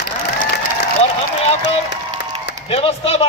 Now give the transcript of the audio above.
और हम यहाँ पर व्यवस्था।